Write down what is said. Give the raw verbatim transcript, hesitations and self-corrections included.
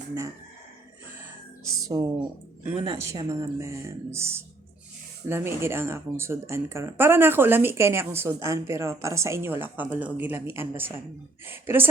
Na. So, muna siya, mga ma'ams. Lami gid ang akong sudan karon. Para nako lami kay ni akong sudan, pero para sa inyo wala ko kabalo og gilamian ba sa. Pero sa